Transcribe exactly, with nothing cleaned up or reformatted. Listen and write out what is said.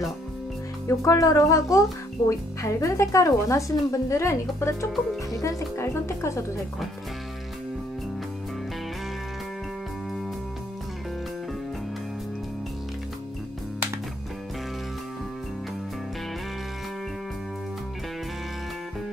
이 컬러로 하고 뭐 밝은 색깔을 원하시는 분들은 이것보다 조금 밝은 색깔 선택하셔도 될 것 같아요.